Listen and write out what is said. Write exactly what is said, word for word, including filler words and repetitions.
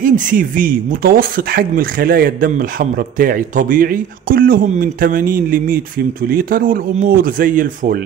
MCV متوسط حجم الخلايا الدم الحمراء بتاعي طبيعي، كلهم من تمانين ل مية فيمتوليتر والأمور زي الفل.